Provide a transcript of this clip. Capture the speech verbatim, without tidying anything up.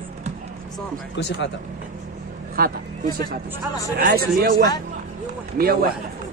كلشي خطأ. خطأ، كلشي خطأ. عاش مية وواحد، مية وواحد.